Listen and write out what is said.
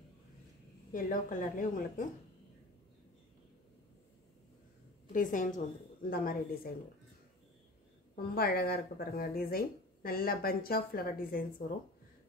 Yellow கலர்லேயே உங்களுக்கு designs வந்துடும். இந்த மாதிரி டிசைன் வரும். ரொம்ப அழகாக இருக்குது பாருங்கள் டிசைன். நல்லா bunch of flower designs வரும்.